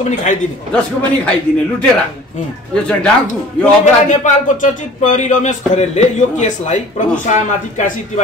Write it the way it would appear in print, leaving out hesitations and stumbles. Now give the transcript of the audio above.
पनि खाइदिने, जसको पनि खाइदिने लुटेरा, यो चाहिँ डाकु, यो अपराधी। नेपालको चर्चित प्रहरी रमेश खरेलले यो केसलाई प्रभु शाहमाथि काशी।